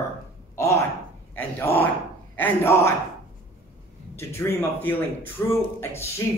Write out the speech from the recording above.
On and on and on. To dream of feeling true achievement.